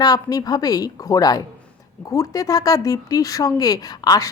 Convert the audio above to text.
আপনিভাবেই ঘোরায়। ঘুরতে থাকা দ্বীপটির সঙ্গে।